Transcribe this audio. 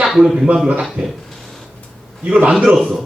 딱 올리면 100만 view가 딱 돼. 이걸 만들었어.